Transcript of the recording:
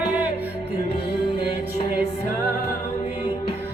그분의 최선이.